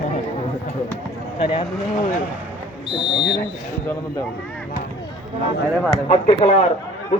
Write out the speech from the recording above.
আজকে খেলার।